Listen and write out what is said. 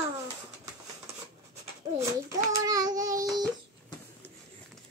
मेरी डोर आ गई।